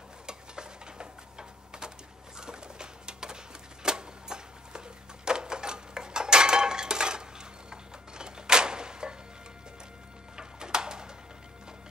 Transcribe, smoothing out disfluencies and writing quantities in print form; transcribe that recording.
(no speech)